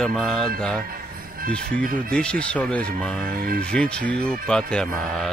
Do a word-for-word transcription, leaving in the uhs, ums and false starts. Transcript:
Amada, os filhos deste solo és mãe, gentil pátria amada.